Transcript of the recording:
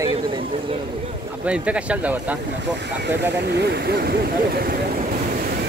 आपण इथं कशाला जाऊ आता? नको, साखर येऊ येऊ येऊ.